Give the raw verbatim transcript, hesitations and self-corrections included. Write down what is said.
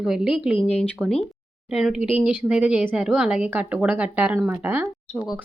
వెళ్ళి క్లీన్ చేయించుకొని రెండు టీటీ ఇంజెక్షన్స్ అయితే చేశారు. అలాగే కట్టు కూడా కట్టారనమాట. సో ఒక్కొక్క.